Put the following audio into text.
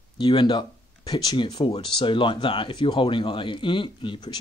You end up pitching it forward. So like that, if you're holding it like that, and you push